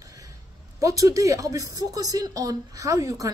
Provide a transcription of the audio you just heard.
But today I'll be focusing on how you can